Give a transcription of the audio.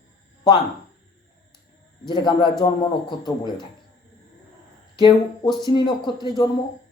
পান, যেটাকে আমরা জন্ম নক্ষত্র বলে থাকি। কেউ অশ্বিনী নক্ষত্রে জন্ম,